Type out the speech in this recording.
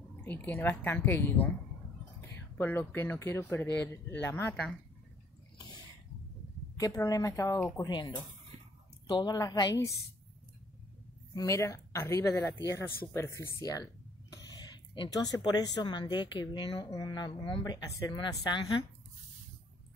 Y tiene bastante higo, por lo que no quiero perder la mata. ¿Qué problema estaba ocurriendo? Toda la raíz, mira, arriba de la tierra superficial. Entonces por eso mandé que vino un hombre a hacerme una zanja.